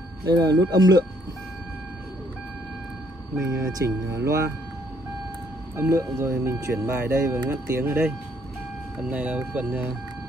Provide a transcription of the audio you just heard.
Đây là nút âm lượng. Mình chỉnh loa âm lượng rồi mình chuyển bài đây và ngắt tiếng ở đây. Phần này là phần.